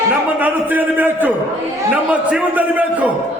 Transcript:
ನಮ್ಮ ನಡತೆಯಲ್ಲಿ ಬೇಕು, ನಮ್ಮ ಜೀವನದಲ್ಲಿ ಬೇಕು.